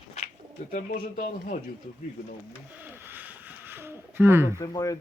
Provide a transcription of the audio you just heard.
Ten może to on chodził, to mignął mu. Te moje.